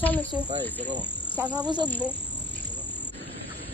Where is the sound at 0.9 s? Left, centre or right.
Centre.